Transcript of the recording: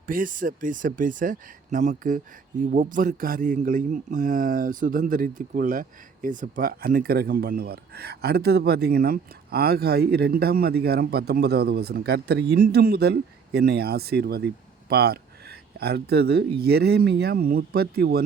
பேச பேச பேச நமக்கு ஒவ்வொரு காரியங்களையும் சுதந்திரித்துக்கொள்ள ஏசப்பா அனுக்கிரகம் பண்ணுவார். அடுத்தது பார்த்திங்கன்னா ஆகாய் 2ஆம் அதிகாரம் 19வது வசனம், கர்த்தர் இன்று முதல் என்னை ஆசீர்வதிப்பார். அடுத்தது எரேமியா 31.